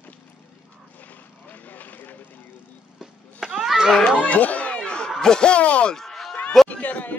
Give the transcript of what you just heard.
Ball!